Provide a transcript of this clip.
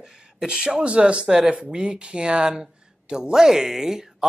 It shows us that if we can delay